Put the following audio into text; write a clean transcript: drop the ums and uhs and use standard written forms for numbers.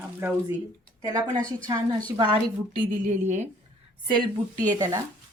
Blouse येईल. त्याला पण अशी छान अशी बारीक बुट्टी दिलेली आहे, सेल्फ बुट्टी आहे त्याला.